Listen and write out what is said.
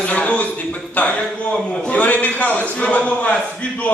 Безглузді На питання. якому Юрій Михайлович, голова свідомо.